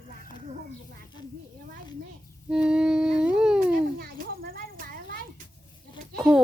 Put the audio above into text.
คู่